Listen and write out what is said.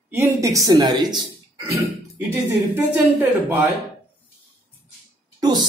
In dictionaries, it is represented by two.